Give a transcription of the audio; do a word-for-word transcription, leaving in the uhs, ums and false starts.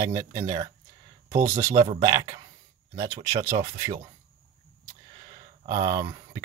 Magnet in there pulls this lever back, and that's what shuts off the fuel. Um,